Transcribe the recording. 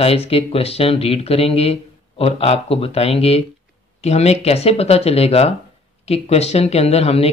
के question read करेंगे और आपको बताएंगे कि हमें कैसे पता चलेगा कि क्वेश्चन के अंदर हमने।